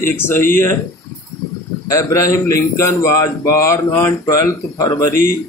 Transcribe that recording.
एक सही है। Abraham Lincoln was born on 12 February.